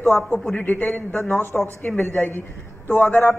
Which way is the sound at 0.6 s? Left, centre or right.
Left.